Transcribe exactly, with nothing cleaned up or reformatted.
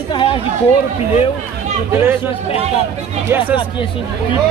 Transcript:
trinta reais de couro, pneu. Beleza? E essas aqui assim de